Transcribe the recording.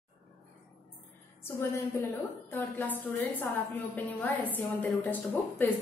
శుభోదయం పిల్లలు, third class students, all of you open your SA1 Telugu text book page.